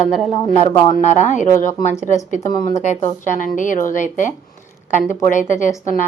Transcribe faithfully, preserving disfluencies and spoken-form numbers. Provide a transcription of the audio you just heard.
అందరూ ఎలా ఉన్నారు? బాగున్నారా? ఈరోజు ఒక మంచి రెసిపీతో మీ ముందుకైతే వచ్చానండి. ఈరోజు అయితే కంది పొడి అయితే చేస్తున్నాను.